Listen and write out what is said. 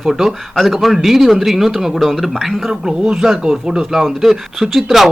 Photo. அதுக்கப்புறம் DD வந்துட்டு இன்னொருத்தவங்க கூட வந்துட்டு பயங்கர க்ளோஸாக இருக்க ஒரு ஃபோட்டோஸ்லாம் வந்துட்டு சுசித்ரா.